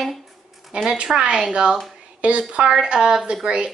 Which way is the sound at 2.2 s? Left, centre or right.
Right.